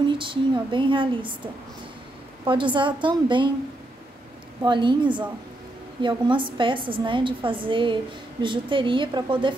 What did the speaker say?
Bonitinho, ó, bem realista. Pode usar também bolinhas, ó, e algumas peças, né, de fazer bijuteria para poder